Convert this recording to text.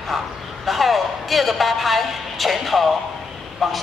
好，然后第二个8拍，拳头往。